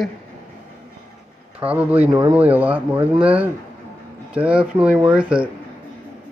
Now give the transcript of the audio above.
Probably normally a lot more than that. Definitely worth it.